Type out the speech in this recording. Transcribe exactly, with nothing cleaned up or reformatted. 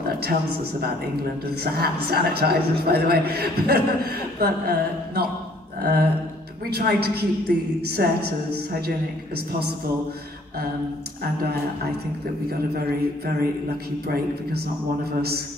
That tells us about England and hand sanitizers, by the way. But, but uh, not. Uh, we tried to keep the set as hygienic as possible, um, and I, I think that we got a very, very lucky break because not one of us.